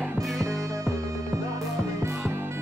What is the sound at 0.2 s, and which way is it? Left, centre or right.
Music, centre.